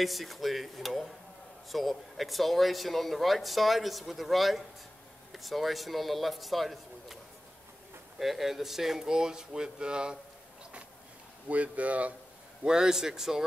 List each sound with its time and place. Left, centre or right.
0.0 s speech: centre
8.2 s speech: centre
11.4 s speech: right
12.6 s speech: centre